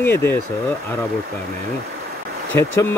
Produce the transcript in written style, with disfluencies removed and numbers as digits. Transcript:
에 대해서 알아볼까 하네요. 제천.